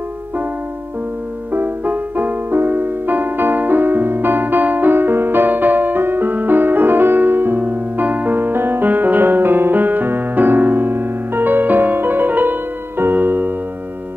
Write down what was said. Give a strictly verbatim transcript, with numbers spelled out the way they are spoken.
(no speech)